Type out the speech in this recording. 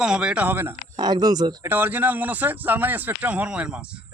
হবে, এটা হবে না। একদম স্যার। এটা অরিজিনাল মনোসেক্স, তার মানে স্পেকট্রাম হরমোনের মাছ।